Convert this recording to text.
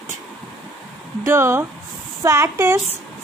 The fattest.